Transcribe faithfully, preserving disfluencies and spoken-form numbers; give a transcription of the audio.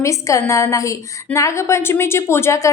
Miss करणार नाही. नागपंचमीची पूजा.